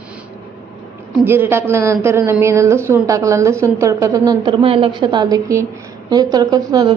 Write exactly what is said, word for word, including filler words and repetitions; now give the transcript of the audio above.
जिरे टाकल्यानंतर ना मी ना लसूण टाकला. लसूण तडकत नंतर माझ्या लक्षात आलं की म्हणजे तडकत आलं.